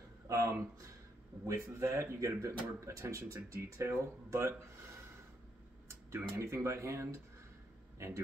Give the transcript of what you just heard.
With that, you get a bit more attention to detail, but doing anything by hand and